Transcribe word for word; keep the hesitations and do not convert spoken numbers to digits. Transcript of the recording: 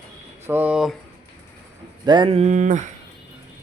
So then.